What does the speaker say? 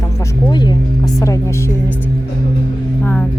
Там важкої, така середня щільність.